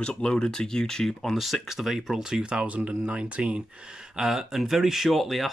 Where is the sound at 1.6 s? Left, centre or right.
Centre.